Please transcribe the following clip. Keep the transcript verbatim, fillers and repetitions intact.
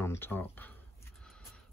On top.